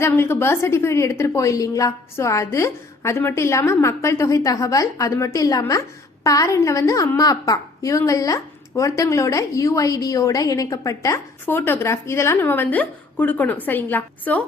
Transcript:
அவங்களுக்கு birth certificate எடுத்துருப்போம் இல்லைங்களா? So அது மட்டும் இல்லாமல் மக்கள் தொகை தகவல், அது மட்டும் இல்லாமல் பேரண்ட்ல வந்து அம்மா அப்பா இவங்கள ஒருத்தங்களோட யூஐடியோட இணைக்கப்பட்ட போட்டோகிராஃப், இதெல்லாம் நம்ம வந்து கொடுக்கணும், சரிங்களா? ஸோ